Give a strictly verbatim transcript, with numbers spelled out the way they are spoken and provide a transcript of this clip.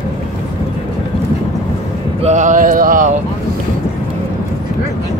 Bye.